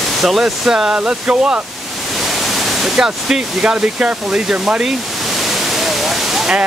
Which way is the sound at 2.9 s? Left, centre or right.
Centre.